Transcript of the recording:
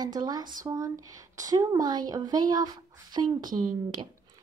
And the last one, to my way of thinking.